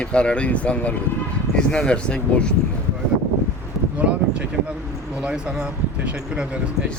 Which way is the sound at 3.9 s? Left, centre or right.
Right.